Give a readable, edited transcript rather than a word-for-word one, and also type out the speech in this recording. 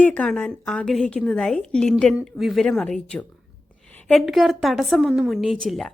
കാണാൻ ആഗ്രഹിക്കുന്നതായി ലിൻഡൻ വിവരമറിയിച്ചു. എഡ്ഗർ തടസ്സമൊന്നും ഉന്നയിച്ചില്ല.